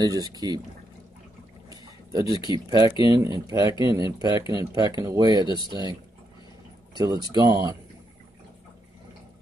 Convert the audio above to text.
They just keep packing and packing and packing and packing away at this thing till it's gone.